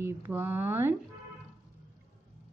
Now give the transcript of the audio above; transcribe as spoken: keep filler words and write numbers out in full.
One.